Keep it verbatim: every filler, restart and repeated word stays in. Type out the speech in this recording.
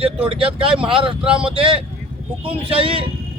थोडक्यात काय, महाराष्ट्रामध्ये हुकुमशाही.